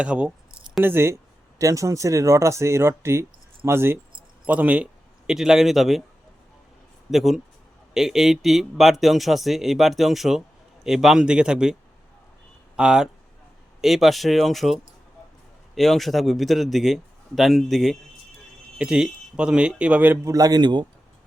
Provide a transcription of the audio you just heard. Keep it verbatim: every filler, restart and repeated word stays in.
দেখাবো। এখানে যে টেনশন সেটের রড আছে, এই রডটি মাঝে প্রথমে এটি লাগিয়ে নিতে হবে। দেখুন, এইটি বাড়তি অংশ আছে, এই বাড়তি অংশ এই বাম দিকে থাকবে, আর এই পাশের অংশ এই অংশ থাকবে ভিতরের দিকে, ডান দিকে। এটি প্রথমে এভাবে লাগিয়ে নিব।